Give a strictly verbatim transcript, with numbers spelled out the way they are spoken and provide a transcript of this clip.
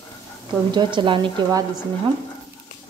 तो अभी जो है चलाने के बाद इसमें हम।